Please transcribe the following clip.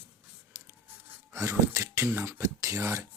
68 46.